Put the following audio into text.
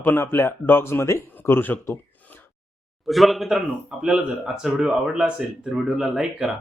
आपण आपल्या डॉग्समध्ये करू शकतो. पशुपालक मित्रांनो, आपल्याला जर आजचा व्हिडिओ आवडला असेल तर व्हिडिओला लाईक करा.